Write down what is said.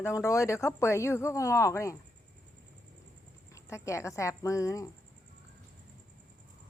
ต้องโรยเดี๋ยวเขาเปื่อยยุ่ยเขาก็งอกเนี่ย ถ้าแกะก็แสบมือเนี่ย